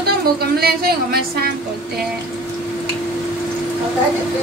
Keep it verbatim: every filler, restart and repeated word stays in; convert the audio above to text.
都冇咁靚，所以我買三個啫。